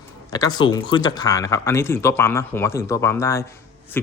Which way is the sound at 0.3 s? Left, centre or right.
Centre.